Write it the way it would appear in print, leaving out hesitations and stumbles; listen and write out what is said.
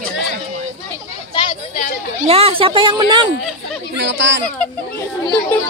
Ya, siapa yang menang? Menang apaan?